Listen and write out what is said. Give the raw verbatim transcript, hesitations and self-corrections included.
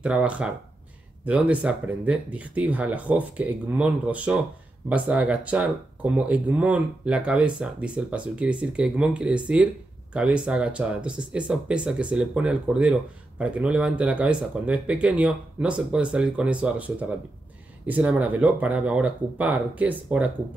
Trabajar. ¿De dónde se aprende? Dichtiv halajof que egmon rosho. Vas a agachar como egmón la cabeza, dice el pasuk. Quiere decir que egmón quiere decir cabeza agachada. Entonces esa pesa que se le pone al cordero para que no levante la cabeza cuando es pequeño, no se puede salir con eso a Reshut Harabim. Dice la Mara, para ahora ocupar. ¿Qué es hora ocupar?